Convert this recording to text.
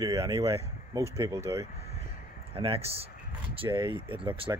Do anyway, most people do. An XJ, it looks like.